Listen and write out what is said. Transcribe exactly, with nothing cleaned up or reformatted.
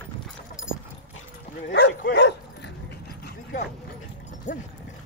I'm gonna hit you quick. Sneak up.